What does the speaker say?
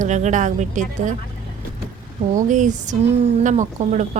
ರಗಡ ಆಗ್ಬಿಟ್ಟಿತ್ತು. ಹೋಗಿ ಸುಮ್ಮನೆ ಮಕ್ಕೊಂಬಿಡಪ್ಪ.